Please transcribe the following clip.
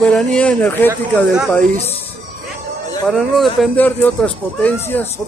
Soberanía energética del país, para no depender de otras potencias.